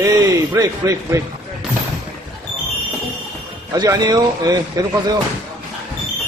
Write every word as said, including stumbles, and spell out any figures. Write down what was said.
에이, 브레이크, 브레이크, 브레이크. 아직 아니에요. 예, 계속하세요.